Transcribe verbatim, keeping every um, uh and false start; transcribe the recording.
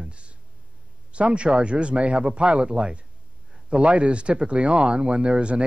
Some chargers may have a pilot light. The light is typically on when there is an